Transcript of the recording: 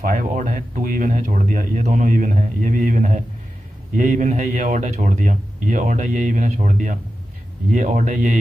5 odd है, 2 even है, छोड़ दिया। ये दोनों इवन है, ये भी इवन है, ये इवन है, ये ऑड है, छोड़ दिया। ये ऑड है, ये इवन है, छोड़ दिया। ये ऑड है, ये।